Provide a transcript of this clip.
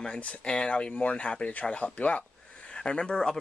Comments, and I'll be more than happy to try to help you out. I remember I'll